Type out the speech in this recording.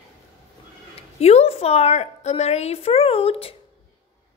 U for Umari fruit.